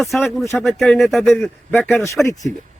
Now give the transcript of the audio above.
ছাড়া কোনো সাফায়াতকারী নেই, তাদের ব্যাখ্যাটা সঠিক ছিল।